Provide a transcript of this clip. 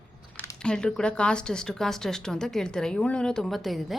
ಎಲ್ಲರೂ ಕೂಡ ಕಾಸ್ಟ್ ಎಷ್ಟು, ಕಾಸ್ಟ್ ಎಷ್ಟು ಅಂತ ಕೇಳ್ತಾರೆ. 795 ಇದೆ.